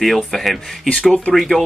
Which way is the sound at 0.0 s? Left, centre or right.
Centre.